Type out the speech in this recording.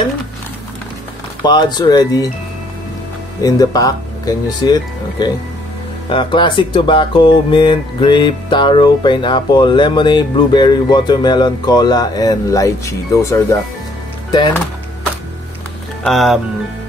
Pods already in the pack. Can you see it? Okay. Classic tobacco, mint, grape, taro, pineapple, lemonade, blueberry, watermelon, cola, and lychee. Those are the 10.